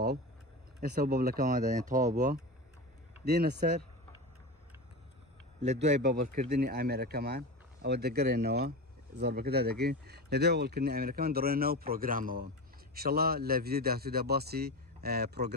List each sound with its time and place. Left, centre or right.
0.7 s speech: right
5.7 s speech: right